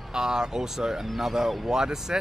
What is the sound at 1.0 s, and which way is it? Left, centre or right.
Speech, centre.